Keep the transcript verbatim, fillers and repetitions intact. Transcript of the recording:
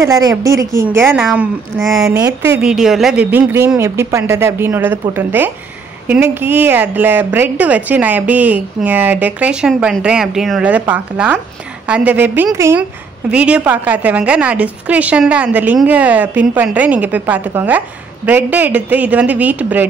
எல்லோரும் எப்படி இருக்கீங்க? நான் நேற்று வீடியோவில் விப்பிங் க்ரீம் எப்படி பண்ணுறது அப்படின்னு உள்ளது போட்டிருந்தேன். இன்றைக்கி அதில் ப்ரெட்டு வச்சு நான் எப்படி டெக்கரேஷன் பண்ணுறேன் அப்படின்னு உள்ளதை பார்க்கலாம். அந்த whipping cream video பார்க்காதவங்க நான் டிஸ்கிரிப்ஷனில் அந்த லிங்கை பின் பண்ணுறேன், நீங்கள் போய் பார்த்துக்கோங்க. ப்ரெட்டை எடுத்து, இது வந்து வீட் ப்ரெட்.